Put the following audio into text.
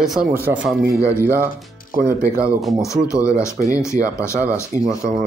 Nuestra familiaridad con el pecado como fruto de la experiencia pasadas y nuestro